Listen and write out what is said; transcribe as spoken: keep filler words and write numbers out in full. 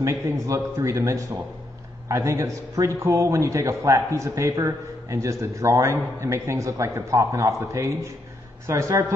Make things look three-dimensional. I think it's pretty cool when you take a flat piece of paper and just a drawing and make things look like they're popping off the page. So I started